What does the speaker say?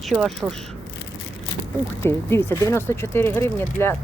Що, а що ж? Ух ти, дивіться, 94 гривні для.